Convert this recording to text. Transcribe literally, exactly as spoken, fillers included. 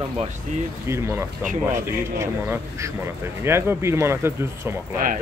Başlayır. bir manatdan başlayır, iki manat, üç manata kimi. Yəqin bir manata düz çomaqlardır. Hə.